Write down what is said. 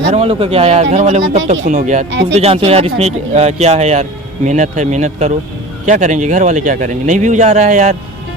घर वालों का क्या है यार, घर वालों को कब तक सुनोगे यार? तुम तो जानते हो यार इसमें क्या है यार, मेहनत है, मेहनत करो, क्या करेंगे घर वाले, क्या करेंगे? नहीं व्यूज आ रहा है यार।